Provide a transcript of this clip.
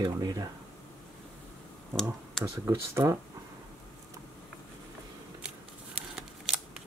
Later. Well, that's a good start.